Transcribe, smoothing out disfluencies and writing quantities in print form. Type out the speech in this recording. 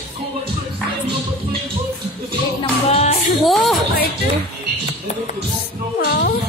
एक नंबर। वो।